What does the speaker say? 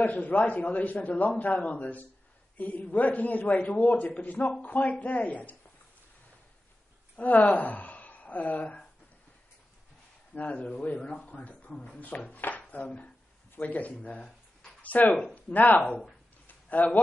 Was writing, although he spent a long time on this, he's working his way towards it, but he's not quite there yet. Neither are we, we're not quite at point. Sorry, we're getting there. So, now, what